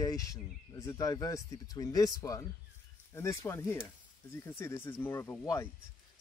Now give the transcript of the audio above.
There's a diversity between this one and this one here. As you can see, this is more of a white.